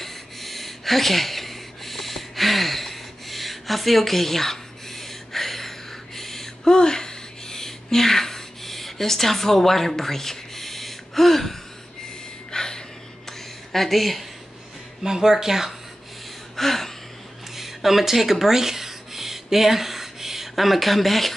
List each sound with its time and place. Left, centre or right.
0.0 s a sound: centre
12.4 s gasp: centre
13.7 s speech: centre
15.0 s speech: centre
16.5 s gasp: centre
17.6 s a sound: centre